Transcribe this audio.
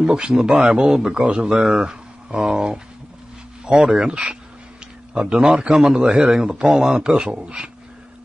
Books in the Bible, because of their audience, do not come under the heading of the Pauline epistles.